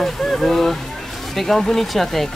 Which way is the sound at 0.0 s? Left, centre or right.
Centre.